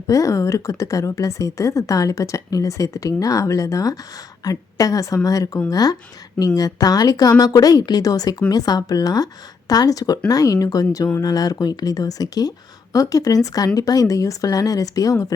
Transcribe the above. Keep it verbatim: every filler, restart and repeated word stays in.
ஒரு கொத்து கருவேப்பிலை சேர்த்து தாளிப்பை சட்னியில் சேர்த்துட்டிங்கன்னா அவ்வளோதான், அட்டகாசமாக இருக்குங்க. நீங்கள் தாளிக்காமல் கூட இட்லி தோசைக்குமே சாப்பிட்லாம். தாளித்து கொட்டினா இன்னும் கொஞ்சம் நல்லாயிருக்கும் இட்லி தோசைக்கு. ஓகே ஃப்ரெண்ட்ஸ், கண்டிப்பாக இந்த யூஸ்ஃபுல்லான ரெசிபியை உங்கள்